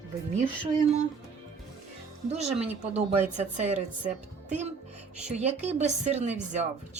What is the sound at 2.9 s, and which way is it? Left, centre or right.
Speech, right.